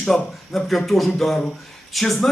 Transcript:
Штаб, наприклад, теж удару. Чи знає